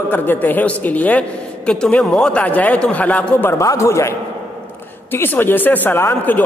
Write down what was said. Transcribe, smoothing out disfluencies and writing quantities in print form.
कर देते हैं उसके लिए कि तुम्हें मौत आ जाए, तुम हलाक बर्बाद हो जाए। तो इस वजह से सलाम के जो।